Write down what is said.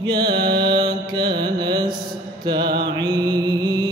إياك نستعين.